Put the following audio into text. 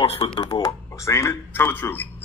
For divorce, ain't it? Tell the truth.